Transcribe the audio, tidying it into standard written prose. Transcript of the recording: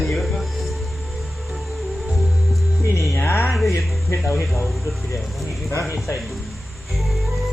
นี่หยังก็เฮ็ดเอาเฮ็ดเอาจนทีเดียวตรงนี้นี่ใส่หนี